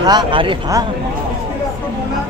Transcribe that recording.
हा, अरे हा.